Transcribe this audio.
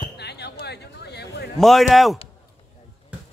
10 đều.